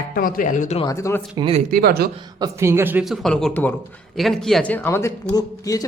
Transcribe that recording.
একটা মাত্র অ্যালগরিদম আছে, তোমরা স্ক্রিনে দেখতেই পারছো বা ফিঙ্গার টিপসও ফলো করতে পারো। এখানে কি আছে আমাদের পুরো কী আছে?